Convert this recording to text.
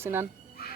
Sinan.